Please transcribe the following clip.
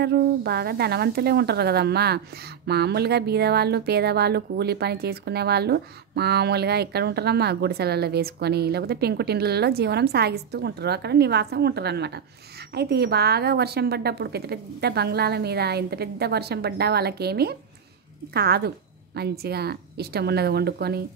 బాగా ధనవంతులే ఉంటారు కదమ్మా. మామూలుగా బీదవాళ్ళు, పేదవాళ్ళు, కూలి పని చేసుకునే వాళ్ళు మామూలుగా ఎక్కడ ఉంటారమ్మా? గుడిసెలలో వేసుకొని లేకపోతే పెంకుటిండ్లలో జీవనం సాగిస్తూ ఉంటారు, అక్కడ నివాసం ఉంటారు అనమాట. అయితే బాగా వర్షం పడ్డప్పుడు పెద్ద పెద్ద బంగ్లాల మీద ఎంత పెద్ద వర్షం పడ్డా వాళ్ళకేమీ కాదు, మంచిగా ఇష్టం ఉన్నది వండుకొని.